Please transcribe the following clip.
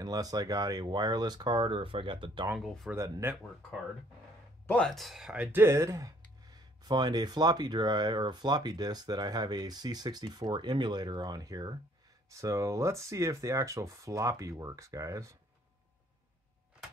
Unless I got a wireless card or if I got the dongle for that network card. But I did find a floppy drive or a floppy disk that I have a C64 emulator on here. So let's see if the actual floppy works, guys.